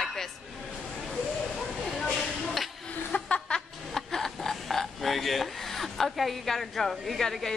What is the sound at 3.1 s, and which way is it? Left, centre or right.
Chuckle, left.